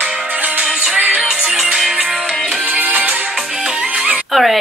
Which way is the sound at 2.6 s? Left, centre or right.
Right.